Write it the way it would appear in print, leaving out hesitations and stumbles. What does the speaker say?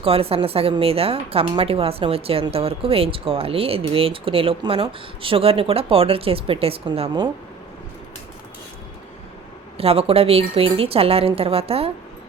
సన్న సగం మీద కమ్మటి వాసన వచ్చేంత వరకు వేయించుకోవాలి. ఇది వేయించుకునేలోపు మనం షుగర్ని కూడా పౌడర్ చేసి పెట్టేసుకుందాము. రవ్వ కూడా వేగిపోయింది. చల్లారిన తర్వాత